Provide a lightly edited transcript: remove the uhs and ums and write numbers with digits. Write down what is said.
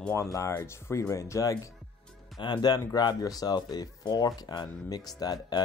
One large free range egg, and then grab yourself a fork and mix that